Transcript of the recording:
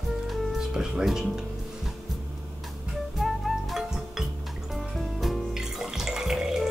Special agent.